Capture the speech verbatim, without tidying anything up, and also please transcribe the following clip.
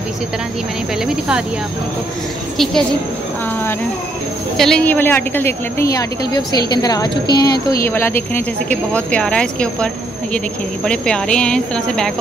इसी तरह जी मैंने पहले भी दिखा दिया आप लोगों को, ठीक है जी। और चलें ये वाले आर्टिकल देख लेते हैं। ये आर्टिकल भी अब सेल के अंदर आ चुके हैं। तो ये वाला देख रहे हैं जैसे कि बहुत प्यारा है, इसके ऊपर ये देखिए बड़े प्यारे हैं इस तरह से बैक।